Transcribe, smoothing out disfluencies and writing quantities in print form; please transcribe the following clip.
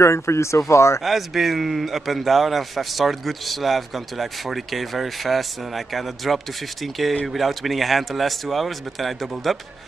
Going for you so far? It's been up and down. I've started good, so I've gone to like 40K very fast, and I kind of dropped to 15K without winning a hand the last 2 hours, but then I doubled up.